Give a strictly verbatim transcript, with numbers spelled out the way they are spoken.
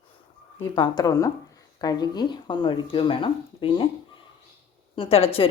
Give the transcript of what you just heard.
ഈ പാത്രം ഒന്ന് കഴുകി ഒന്നൊഴിക്കുകയും വേണം. പിന്നെ ഒന്ന് തിളച്ച്.